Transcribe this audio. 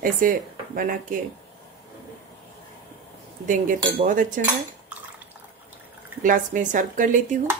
ऐसे बना के देंगे तो बहुत अच्छा है। ग्लास में सर्व कर लेती हूँ।